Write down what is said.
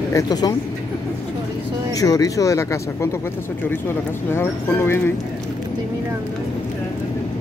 Estos son chorizo de la casa. ¿Cuánto cuesta ese chorizo de la casa? Déjame ver, ponlo bien ahí. Estoy mirando.